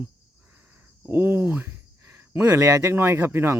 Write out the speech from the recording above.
โอ้ย มือแหล่จักหน่อยครับพี่น้อง